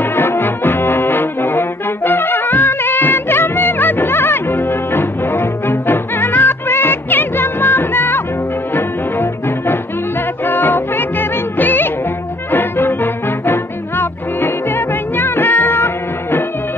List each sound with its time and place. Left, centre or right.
0.0 s brass instrument: left
8.7 s music: left
15.1 s cat: left